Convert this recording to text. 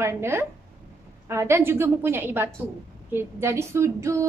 Warna dan juga mempunyai batu. Okay, jadi sudu.